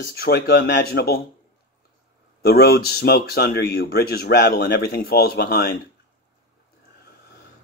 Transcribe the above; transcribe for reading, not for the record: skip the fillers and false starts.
Troika imaginable. The road smokes under you, bridges rattle, and everything falls behind.